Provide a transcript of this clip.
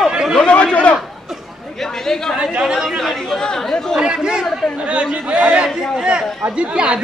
दोनों को छोड़ो। अजीत क्या?